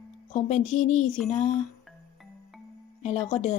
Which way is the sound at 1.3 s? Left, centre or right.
Left.